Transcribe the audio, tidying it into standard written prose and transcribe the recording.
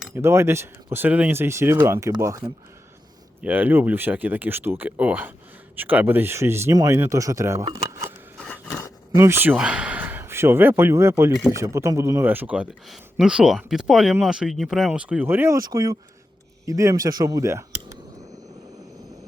І давай десь посередині цієї серебранки бахнем. Я люблю всякі такі штуки. О, чекай, бо десь щось знімаю не то, що треба. Ну все. Все, випалю, випалю, і все, потім буду нове шукати. Ну що, підпалюємо нашою дніпремовською горілочкою і дивимося, що буде.